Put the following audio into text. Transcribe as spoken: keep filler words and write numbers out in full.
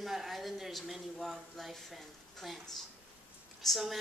My island there's many wildlife and plants. Some.